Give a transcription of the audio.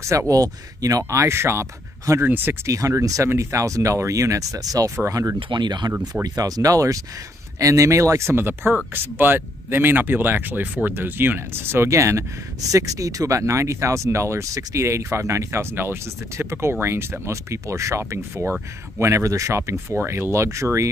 That will, you know, iShop $160,000, $170,000 units that sell for $120,000 to $140,000, and they may like some of the perks, but they may not be able to actually afford those units. So again, 60 to about $90,000, 60 to $85,000, $90,000 is the typical range that most people are shopping for whenever they're shopping for a luxury